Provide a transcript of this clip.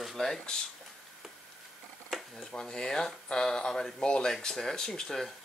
Of legs. There's one here. I've added more legs there. It seems to